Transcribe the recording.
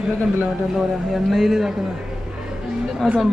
ഇതൊക്കെ ഉണ്ടല്ലോ, മറ്റേ എന്താ പറയുക, എണ്ണയിൽ ഇതാക്കുന്ന ആ സംഭവം.